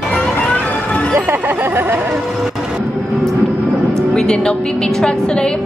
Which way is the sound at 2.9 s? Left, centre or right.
Centre.